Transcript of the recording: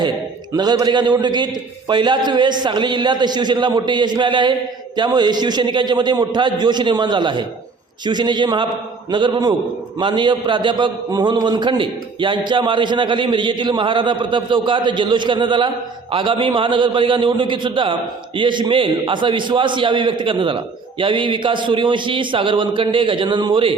आहे. नगरपालिका निवडणुकीत पहिल्याच वेळेस सांगली जिल्ह्यात शिवसेनेला मोठे यश मिळाले आहे. त्यामुळे शिवसैनिकांच्या मध्ये मोठा जोश निर्माण झाला आहे. शिवसेनेचे महानगरप्रमुख माननीय प्राध्यापक मोहन वनखंडे यांच्या मार्गदर्शनाखाली मिरजेतील महाराणा प्रताप चौकात जल्लोष करण्यात आला. आगामी महानगरपालिका निवडणुकीत सुद्धा यश मिळेल असा विश्वास यावेळी व्यक्त करण्यात आला. यावेळी विकास सूर्यवंशी, सागर वनखंडे, गजानन मोरे.